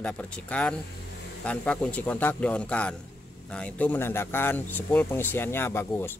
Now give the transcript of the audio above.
Ada percikan tanpa kunci kontak di on kan. Nah, itu menandakan spool pengisiannya bagus.